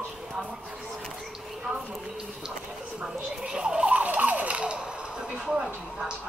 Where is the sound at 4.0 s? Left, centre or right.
Right.